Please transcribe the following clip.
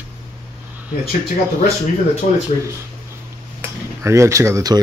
Yeah, check out the restroom, even the toilet's Raiders. I gotta check out the toilet.